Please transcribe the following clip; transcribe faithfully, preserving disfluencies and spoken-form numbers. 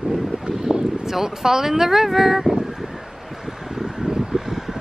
Don't fall in the river.